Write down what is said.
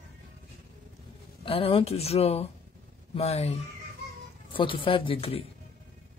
And I want to draw my 45 degree.